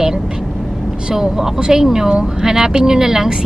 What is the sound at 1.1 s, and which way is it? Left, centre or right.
Speech, centre.